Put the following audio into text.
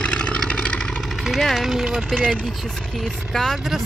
Теряем его периодически из кадра.